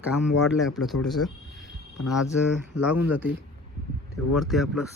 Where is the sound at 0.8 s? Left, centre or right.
Centre.